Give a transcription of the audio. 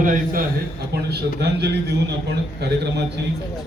राहायचं आहे. आपण श्रद्धांजली देऊन आपण कार्यक्रमाची.